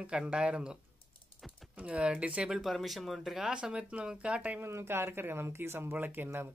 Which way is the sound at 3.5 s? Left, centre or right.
Centre.